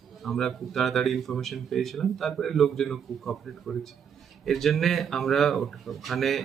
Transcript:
আমরা খুব তাড়াতাড়ি ইনফরমেশন পেয়েছিলাম, তারপরে লোকজনও খুব কোঅপারেট করেছে। এর জন্যে আমরা ওখানে।